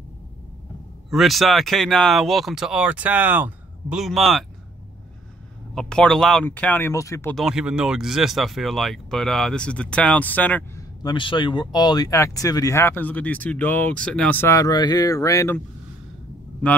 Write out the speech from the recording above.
Ridgeside K9, welcome to our town, Bluemont, a part of Loudoun County most people don't even know exists, I feel like. But this is the town center. Let me show you where all the activity happens. Look at these two dogs sitting outside right here, random. Not